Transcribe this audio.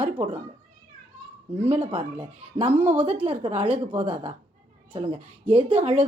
மாதிரி போடுறாங்க. உண்மையில பாருங்களேன், நம்ம உதட்டில் இருக்கிற அழகு போதாதா சொல்லுங்கள்? எது அழகு?